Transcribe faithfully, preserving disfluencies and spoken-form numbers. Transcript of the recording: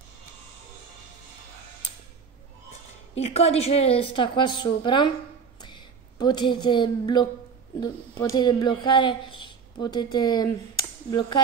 Il codice sta qua sopra, potete, blo- potete bloccare, potete bloccare.